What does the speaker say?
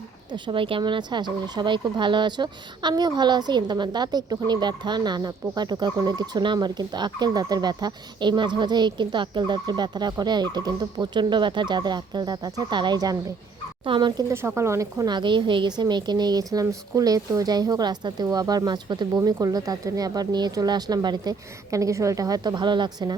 তো সবাই কেমন আছে? আশা করি সবাই খুব ভালো আছো। আমিও ভালো আছি, কিন্তু আমার দাঁতে একটুখানি ব্যথা। না না, পোকা টোকা কোনো কিছু না, আমার কিন্তু আক্কেল দাঁতের ব্যথা। এই মাঝে মাঝে কিন্তু আক্কেল দাঁতের ব্যথাটা করে, আর এটা কিন্তু প্রচণ্ড ব্যথা, যাদের আক্কেল দাঁত আছে তারাই জানবে। তো আমার কিন্তু সকাল অনেকক্ষণ আগেই হয়ে গেছে, মেয়েকে নিয়ে গেছিলাম স্কুলে। তো যাই হোক, রাস্তাতে ও আবার মাঝপথে বমি করলো, তার জন্য আবার নিয়ে চলে আসলাম বাড়িতে, কেন কি শরীরটা হয়তো ভালো লাগছে না।